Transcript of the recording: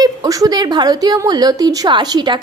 ওষুধের ভারতীয় মূল্য 380 টাকা।